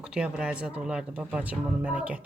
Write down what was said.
Oktyabr ayı zad olardı. Babacım bunu mənə gətirib.